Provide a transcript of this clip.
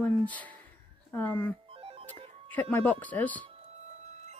And check my boxes.